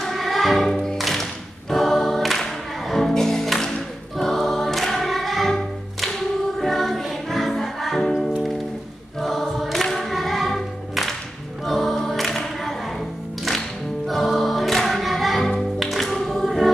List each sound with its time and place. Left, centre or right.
0.0 s music: centre
1.7 s choir: centre
2.9 s music: centre
9.2 s choir: centre